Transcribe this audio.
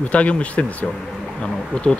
宴もしてるんですよ。弟。